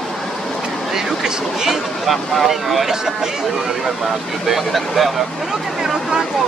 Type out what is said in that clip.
L'è lu che se tien, l'è lu che se tien. Alora riva el maschio, tende, tende. Però che me roto la gola.